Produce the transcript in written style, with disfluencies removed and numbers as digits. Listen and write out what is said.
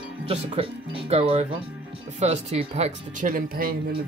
Just a quick go over. The first two packs, the Chilling Pain and the